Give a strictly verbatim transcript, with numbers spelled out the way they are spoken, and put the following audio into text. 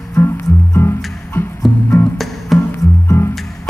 (no speech)